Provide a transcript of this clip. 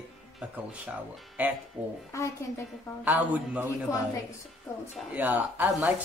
A cold shower at all. I can take a cold shower. I would moan You can't take about it. a cold shower. Yeah, I might.